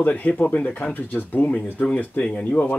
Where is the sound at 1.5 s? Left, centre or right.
Left.